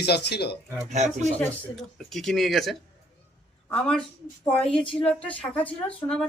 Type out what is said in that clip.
আসছিল? হ্যাঁ, পুলিশ আসছিল। কি কি নিয়ে গেছে? আমার ইয়ে ছিল, একটা শাখা ছিল সোনা।